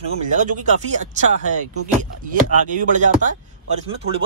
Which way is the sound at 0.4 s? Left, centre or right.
Centre.